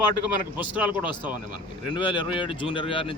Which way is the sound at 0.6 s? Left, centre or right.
Centre.